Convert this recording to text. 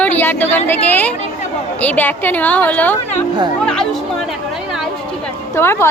রিয়ার দোকান থেকে এই ব্যাগটা নেওয়া হলো। তোমার।